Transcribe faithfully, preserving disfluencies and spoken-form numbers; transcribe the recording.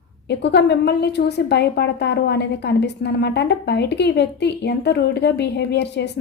ఎక్కువగా మిమ్మల్ని చూసి భయపడతారు అనేది కనిపిస్తుంది అనమాట. అంటే బయటికి ఈ వ్యక్తి ఎంత రూడ్గా బిహేవియర్ చేసినా.